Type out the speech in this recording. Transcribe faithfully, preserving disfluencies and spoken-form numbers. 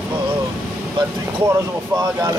Uh, about three quarters of a five gallon.